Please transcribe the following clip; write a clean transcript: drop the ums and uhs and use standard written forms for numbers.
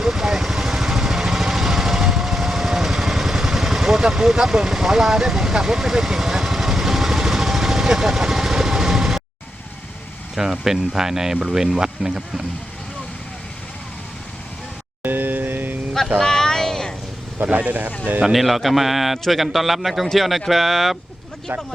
รถไป โคตะภูทับเบิกขอลาด้วยผมขับรถไม่ค่อยเก่งนะ ก็เป็นภายในบริเวณวัดนะครับ หนึ่งสองกดไลค์ด้วยนะครับ ตอนนี้เราก็มาช่วยกันต้อนรับนักท่องเที่ยวนะครับ จาก